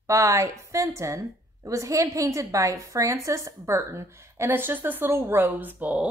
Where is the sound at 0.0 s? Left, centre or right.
Right.